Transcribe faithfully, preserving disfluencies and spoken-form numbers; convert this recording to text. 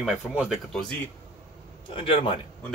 Mai frumos decât o zi în Germania, unde